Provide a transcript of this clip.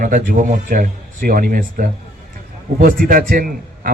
জনতা যুব মোর্চার শ্রী অনিমেষ দা উপস্থিত আছেন।